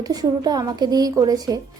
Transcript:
তো শুরুটা আমাকে দিয়েই করেছে।